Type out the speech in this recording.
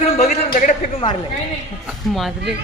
बघितलं, दगड फेकून मारले. मारले.